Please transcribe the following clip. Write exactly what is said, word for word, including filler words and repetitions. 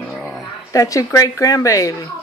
That's your great grandbaby.